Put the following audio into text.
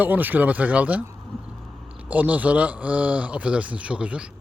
13 kilometre kaldı. Ondan sonra affedersiniz, çok özür.